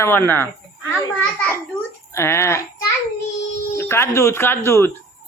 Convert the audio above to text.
বান্না? আম ভাত আর দুধ। হ্যাঁ। চাটনি। কার দুধ? কার দুধ?